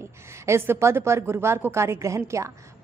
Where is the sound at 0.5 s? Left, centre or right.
Right.